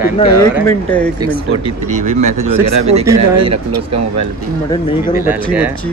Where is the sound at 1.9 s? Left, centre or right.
Right.